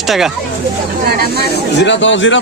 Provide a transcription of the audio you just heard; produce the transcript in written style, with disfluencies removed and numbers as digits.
টাকা। জিরা দাও, জিরা।